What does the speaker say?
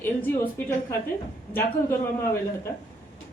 LG hospital ખાતે દાખલ કરવામાં આવેલા હતા.